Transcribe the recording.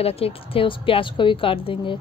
रखे थे उस प्याज को भी काट देंगे।